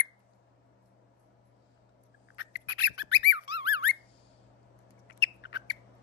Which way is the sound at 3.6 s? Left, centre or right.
Left.